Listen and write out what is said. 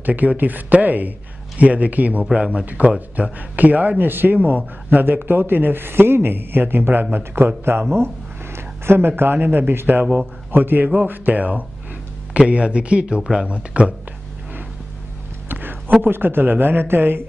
Και ότι φταίει η αδική μου πραγματικότητα και η άρνησή μου να δεχτώ την ευθύνη για την πραγματικότητά μου θα με κάνει να πιστεύω ότι εγώ φταίω και η αδική του πραγματικότητα. Όπως καταλαβαίνετε,